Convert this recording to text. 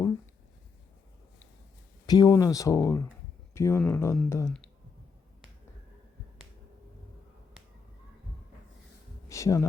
비 오는 서울, 비 오는 런던. 희한하.